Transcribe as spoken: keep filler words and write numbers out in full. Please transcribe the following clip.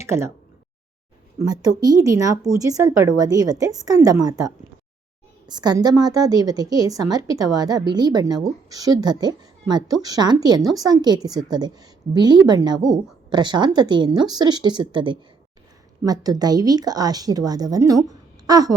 Colour. ಮತ್ತು ಈ ದಿನ ಪೂಜಿಸಲ್ಪಡುವ ದೇವತೆ ಸ್ಕಂದಮಾತಾ. ಸ್ಕಂದಮಾತಾ ದೇವತೆಗೆ ಸಮರ್ಪಿತವಾದ ಬಿಳಿ ಬಣ್ಣವು ಶುದ್ಧತೆ ಮತ್ತು ಶಾಂತಿಯನ್ನು ಸಂಕೇತಿಸುತ್ತದೆ. ಬಿಳಿ ಬಣ್ಣವು ಪ್ರಶಾಂತತೆಯನ್ನು ಸೃಷ್ಟಿಸುತ್ತದೆ ಮತ್ತು ದೈವಿಕ ಆಶೀರ್ವಾದವನ್ನು ಆಹ್ವಾನಿಸುತ್ತದೆ.